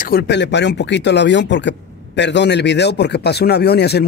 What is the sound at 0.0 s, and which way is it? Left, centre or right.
Speech, left.